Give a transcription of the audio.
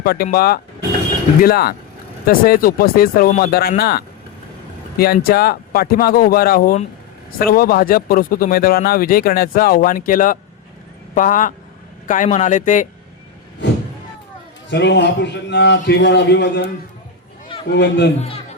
पाठिंबा दिला. तसेच उपस्थित सर्व मतदारांना यांच्या पाठीमागं उभा राहून सर्व भाजप पुरस्कृत उमेदवारांना विजयी करण्याचं आवाहन केलं. पहा काय म्हणाले ते. सर्व महापुरुषांना त्रिवार अभिवादन व वंदन.